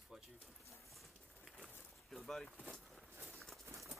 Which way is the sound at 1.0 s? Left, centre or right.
Centre.